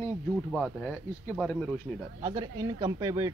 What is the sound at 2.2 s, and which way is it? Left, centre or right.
Speech, centre.